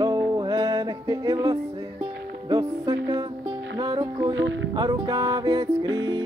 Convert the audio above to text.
Dlouhé nechty i vlasy do saka narukuju a rukávy ať skrývají.